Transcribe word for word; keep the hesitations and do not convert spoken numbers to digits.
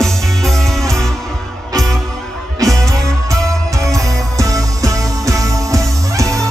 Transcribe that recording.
(no speech)